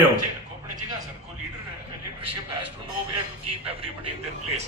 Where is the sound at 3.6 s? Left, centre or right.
Right.